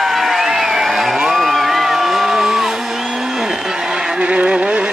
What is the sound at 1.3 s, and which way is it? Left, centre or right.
Music, centre.